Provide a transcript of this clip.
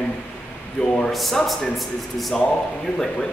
Your substance is dissolved in your liquid.